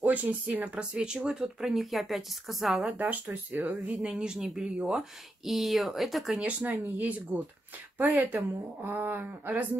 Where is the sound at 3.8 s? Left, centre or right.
Centre.